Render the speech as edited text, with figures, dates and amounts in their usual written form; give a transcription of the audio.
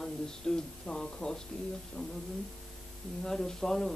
Understood Tarkovsky, some of them. He had a following.